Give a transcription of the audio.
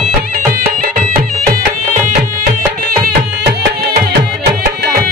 (no speech)